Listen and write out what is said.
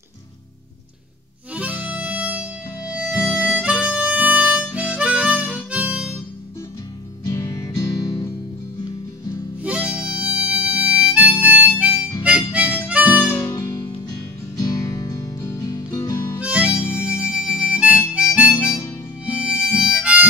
(no speech)